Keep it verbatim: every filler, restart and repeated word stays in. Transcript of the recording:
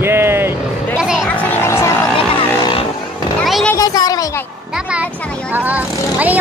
Yay! Kasi actually, mali siya ng pag-vlog kahapon. Maingay guys, sorry maingay. Dapat siya ngayon. Oo. Mali.